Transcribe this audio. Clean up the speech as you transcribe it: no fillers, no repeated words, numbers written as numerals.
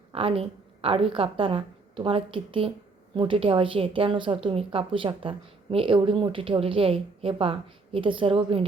आणि आडवी कापताना तुम्हाला किती मोठी ठेवायची आहे त्यानुसार तुम्ही कापू शकता. मी एवढी मोठी ठेवलेली आहे. हे पहा, इथे सर्व भेंडी.